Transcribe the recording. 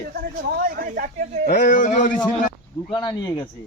দুখানা নিয়ে গেছে।